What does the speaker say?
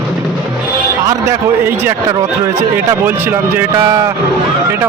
আর দেখো এই যে একটা রথ রয়েছে, এটা বলছিলাম যে এটা এটা।